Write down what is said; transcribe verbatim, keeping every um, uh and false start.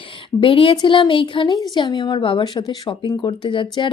বেরিয়েছিলাম এইখানেই যে আমি আমার বাবার সাথে শপিং করতে যাচ্ছি। আর।